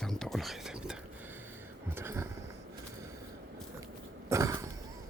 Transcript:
또 올라가야 됩니다.